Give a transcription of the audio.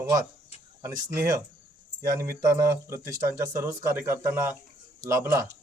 संवाद आणि स्नेह या निमित्तानं प्रतिष्ठानच्या सर्वच कार्यकर्त्यांना लाभला.